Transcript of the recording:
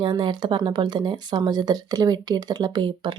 ഞാൻ നേരത്തെ പറഞ്ഞ പോലെ തന്നെ സമചതുരത്തിൽ വെട്ടിയെടുത്തിട്ടുള്ള പേപ്പറിൽ.